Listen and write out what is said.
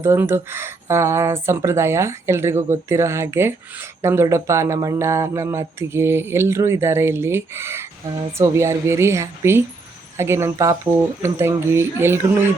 ಅದೊಂದು ಸಂಪ್ರದಾಯ ಎಲ್ರಿಗೂ ಗೊತ್ತಿರೋ ಹಾಗೆ. ನಮ್ಮ ದೊಡ್ಡಪ್ಪ, ನಮ್ಮ ಅಣ್ಣ, ನಮ್ಮ ಅತ್ತಿಗೆ ಎಲ್ಲರೂ ಇದ್ದಾರೆ ಇಲ್ಲಿ. So we are very happy. ಹಾಗೆ ನನ್ನ ಪಾಪು, ನನ್ನ ತಂಗಿ ಎಲ್ಲರೂ.